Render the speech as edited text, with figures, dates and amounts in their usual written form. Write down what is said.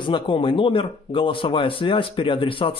Знакомый номер, голосовая связь, переадресация.